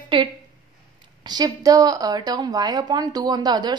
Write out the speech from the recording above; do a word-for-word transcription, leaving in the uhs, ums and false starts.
It shift the uh, term y upon two on the other.